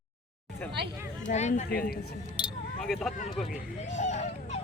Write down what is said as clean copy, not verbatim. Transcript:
দারুণ প্রিন্ট আছে।